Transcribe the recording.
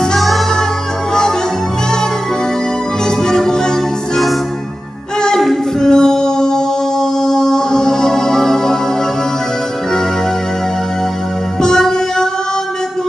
Salgo a vender mis vergüenzas en flor. Baleame.